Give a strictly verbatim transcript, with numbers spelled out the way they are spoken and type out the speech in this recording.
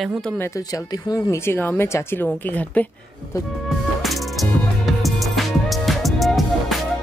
मैं हूँ तो मैं तो चलती हूँ नीचे गांव में चाची लोगों के घर पे। तो।